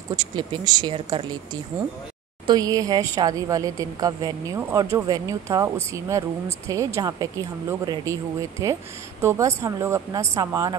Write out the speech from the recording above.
कुछ clipping share कर लेती हूँ। तो ये है शादी वाले दिन का वेन्यू, और जो वेन्यू था उसी में रूम्स थे जहाँ पे कि हम लोग रेडी हुए थे। तो बस हम लोग अपना सामान।